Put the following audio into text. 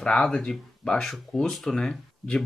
Entrada de baixo custo, né? De